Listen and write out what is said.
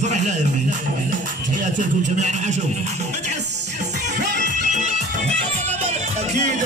فرح لا يرمي. تحياتي لكم جميعا. عشو ادعس. أكيد.